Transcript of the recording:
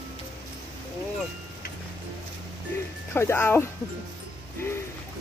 โอ้ย เขาจะเอา